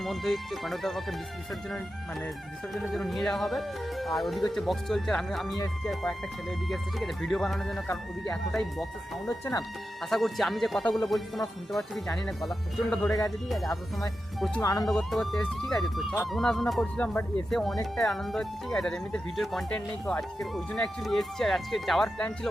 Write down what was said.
মধ্যে হচ্ছে গণপতি বাবাকে বিসর্জনের জন্য নিয়ে যাওয়া হবে। আর ওদিকে হচ্ছে বক্স চলছে, আর আমি এসেছি আর কয়েকটা ছেলে এদিকে এসেছে, ঠিক আছে, ভিডিও বানানোর জন্য, কারণ ওদিকে এতটাই বক্সের সাউন্ড হচ্ছে না, আশা করছি আমি যে কথাগুলো বলছি তোমরা শুনতে পাচ্ছ কি জানি না, গলা প্রচণ্ড ধরে গেছে, ঠিক আছে। আসার সময় প্রচুর আনন্দ করতে করতে এসেছি, ঠিক আছে। তো আসবো না আসবো না করছিলাম, বাট এসে অনেকটাই আনন্দ হচ্ছে, ঠিক আছে। আর এমনিতে ভিডিওর কন্টেন্ট নেই, তো আজকের ওই জন্য অ্যাকচুয়ালি এসেছি। আর আজকে যাওয়ার প্ল্যান ছিল।